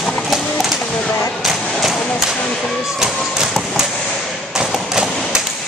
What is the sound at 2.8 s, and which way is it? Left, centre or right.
Thump, centre.